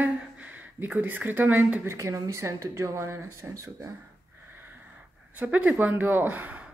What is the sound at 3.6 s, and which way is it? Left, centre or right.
Speech, right.